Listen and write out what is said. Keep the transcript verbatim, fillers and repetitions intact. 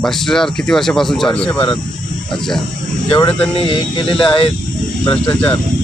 भ्रष्टाचार किती वर्षापासून चालू आहे? वर्षभरात. अच्छा. जेवढे त्यांनी हे केलेले आहेत भ्रष्टाचार.